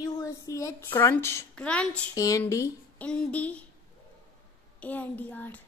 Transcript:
U C H. Crunch. Crunch. A N D. N D A N D R.